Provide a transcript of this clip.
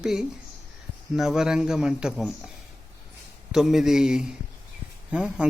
నవరంగ మంటపం 9.